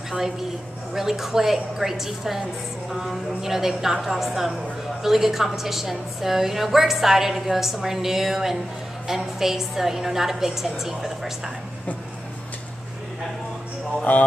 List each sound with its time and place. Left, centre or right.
0.9 s a woman's voice: centre
14.1 s music: left